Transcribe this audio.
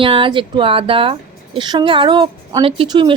পেঁয়াজ, একটু আদা, এর সঙ্গে আরও অনেক কিছুই।